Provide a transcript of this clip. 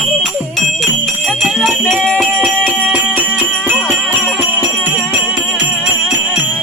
தெய்வமே.